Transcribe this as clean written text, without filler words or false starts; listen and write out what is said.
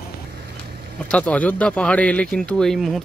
অর্থাৎ অযোধ্যা পাহাড়ে এলে কিন্তু এই মুহূর্তে।